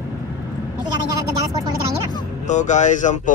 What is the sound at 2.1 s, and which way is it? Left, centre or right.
Speech, centre.